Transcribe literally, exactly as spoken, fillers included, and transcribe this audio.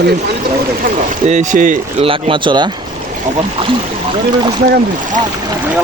এই সেই লাকমাছড়া।